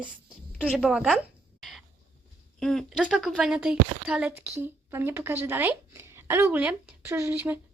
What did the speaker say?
Jest duży bałagan. Rozpakowania tej toaletki Wam nie pokażę dalej, ale ogólnie przeżyliśmy.